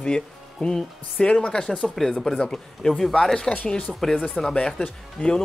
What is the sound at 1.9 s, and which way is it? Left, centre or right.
Speech, centre.